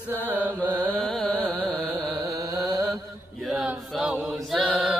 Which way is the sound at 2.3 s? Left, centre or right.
Right.